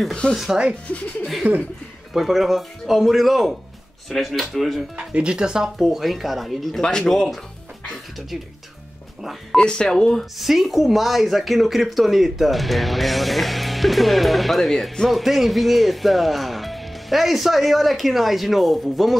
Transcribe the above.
Sai. Põe pra gravar. Ó, Murilão. Silêncio no estúdio. Edita essa porra, hein, caralho. Edita embaixo do ombro. Edita direito. Vamos lá. Esse é o 5 mais aqui no Kryptonita. Olha a vinheta. Não tem vinheta. É isso aí, olha aqui nós de novo. Vamos